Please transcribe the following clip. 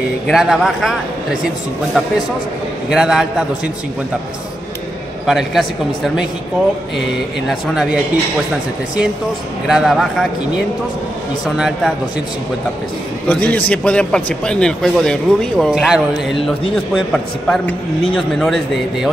Grada baja, 350 pesos, y grada alta, 250 pesos. Para el clásico Mister México, en la zona VIP cuestan 700, grada baja 500 y zona alta 250 pesos. Entonces, ¿los niños sí pueden participar en el juego de rugby? O... Claro, los niños pueden participar, niños menores de